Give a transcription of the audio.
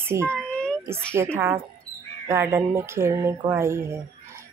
इसके साथ गार्डन में खेलने को आई है।